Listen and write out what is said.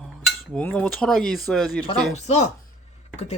뭔가 뭐 철학이 있어야지 이렇게. 철학 없어. 그때.